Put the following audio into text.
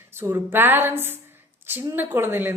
So ஒரு parents சின்ன குழந்தையிலேருந்து.